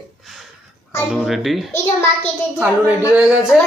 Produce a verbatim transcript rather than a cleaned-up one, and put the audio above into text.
আলু রেডি। এটা মা কেটে। আলু রেডি হয়ে গেছে।